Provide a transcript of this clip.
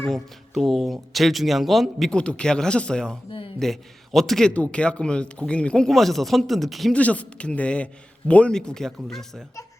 그리고 또 제일 중요한 건 믿고 또 계약을 하셨어요. 네. 네. 어떻게 또 계약금을 고객님이 꼼꼼하셔서 선뜻 넣기 힘드셨을 텐데 뭘 믿고 계약금을 넣으셨어요?